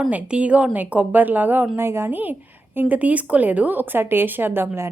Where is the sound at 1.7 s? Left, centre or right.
Right.